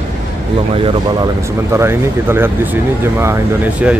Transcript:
Allahumma ya rabbal alamin. Sementara ini kita lihat di sini jemaah Indonesia.